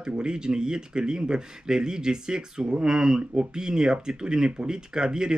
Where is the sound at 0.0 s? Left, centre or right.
Right.